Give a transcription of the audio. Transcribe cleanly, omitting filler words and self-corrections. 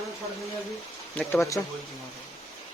দেখতে পাচ্ছ।